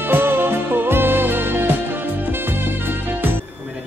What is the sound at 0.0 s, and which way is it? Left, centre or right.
Music, right.